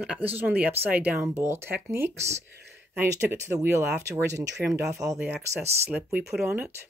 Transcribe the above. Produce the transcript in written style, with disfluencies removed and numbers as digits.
This is one of the upside down bowl techniques. I just took it to the wheel afterwards and trimmed off all the excess slip we put on it.